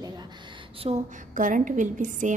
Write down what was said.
So current will be same.